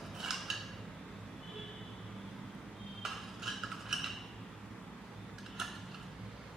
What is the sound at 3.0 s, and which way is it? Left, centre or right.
Cutlery, centre.